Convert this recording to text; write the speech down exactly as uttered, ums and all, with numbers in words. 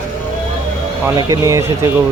অনেকে নিয়ে এসেছে কবুতর।